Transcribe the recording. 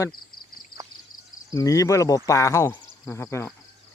มัน หนีเบ่ระบบป่าเฮานะครับพี่น้อง